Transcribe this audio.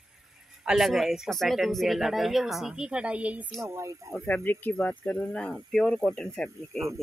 अलग है, इसका पैटर्न भी अलग है। उसी की कढ़ाई है, इसमें व्हाइट है। और फैब्रिक की बात करूँ ना, pure cotton fabric है।